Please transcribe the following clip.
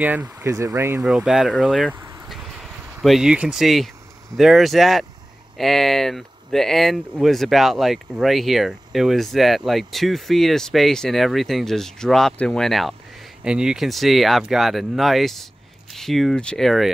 Again, because it rained real bad earlier. But you can see there's that, and the end was about like right here. It was at like 2 feet of space and everything just dropped and went out. And you can see I've got a nice huge area.